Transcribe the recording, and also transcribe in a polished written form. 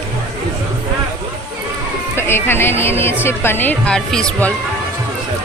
তো এখানে নিয়ে নিয়েছি পনির আর ফিশ বল।